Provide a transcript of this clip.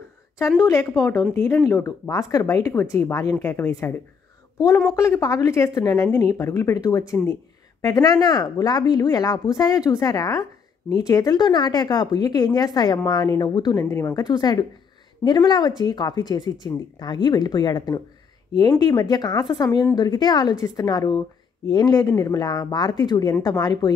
చందు లేకపోవటం తీరని లోటు. భాస్కర్ బయటకు వచ్చి భార్యను కేకవేశాడు. పూల మొక్కలకి పాదులు చేస్తున్న నందిని పరుగులు పెడుతూ వచ్చింది. పెదనాన్న, గులాబీలు ఎలా పూసాయో చూశారా? నీ చేతులతో నాటాక పుయ్యకి ఏం చేస్తాయమ్మా అని నవ్వుతూ నందిని వంక చూశాడు. నిర్మల వచ్చి కాఫీ చేసి ఇచ్చింది. తాగి వెళ్ళిపోయాడతను. ఏంటి ఈ మధ్య కాస్త సమయం దొరికితే ఆలోచిస్తున్నారు? ఏం లేదు నిర్మల, భారతి చూడు ఎంత మారిపోయింది.